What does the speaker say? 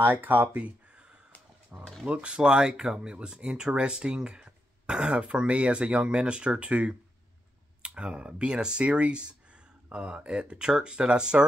iCopy looks like. It was interesting for me as a young minister to be in a series at the church that I serve.